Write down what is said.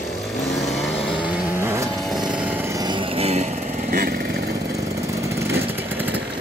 (no speech)